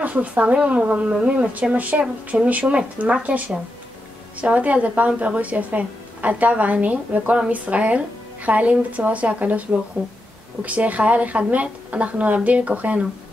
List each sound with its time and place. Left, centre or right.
0.0 s speech: right